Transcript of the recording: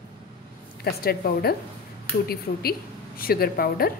Custard powder, tutti frutti, sugar powder.